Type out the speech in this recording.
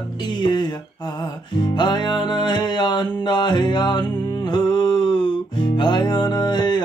Yeah, Hayana, hey, anda, hey, an, ho, Hayana, hey.